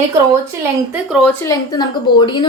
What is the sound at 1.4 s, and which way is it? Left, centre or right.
A woman's voice, centre.